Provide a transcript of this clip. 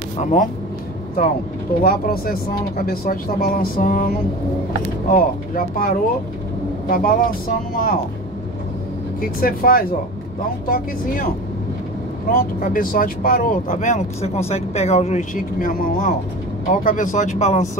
Tá bom? Então, tô lá processando, o cabeçote tá balançando. Ó, já parou, tá balançando lá, ó. O que que você faz, ó? Dá um toquezinho, ó. Pronto, o cabeçote parou, tá vendo? Que você consegue pegar o joystick, minha mão lá, ó. Ó o cabeçote balançando.